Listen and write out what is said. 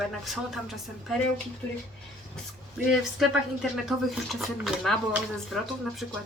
Jednak są tam czasem perełki, których w sklepach internetowych już czasem nie ma, bo ze zwrotów na przykład.